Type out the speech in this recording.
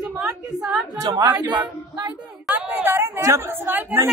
जमात के साथ जमात की बात आपके इदारे जब नहीं।